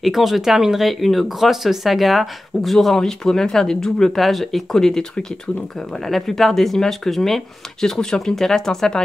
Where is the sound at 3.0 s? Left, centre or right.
Centre.